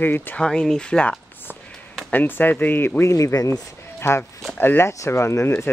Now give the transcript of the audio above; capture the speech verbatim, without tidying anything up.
Two tiny flats, and so the wheelie bins have a letter on them that says